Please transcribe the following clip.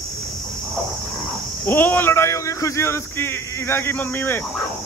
ओ लड़ाई होगी खुशी और उसकी इना की मम्मी में।